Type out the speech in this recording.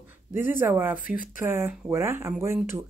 This is our fifth water. I'm going to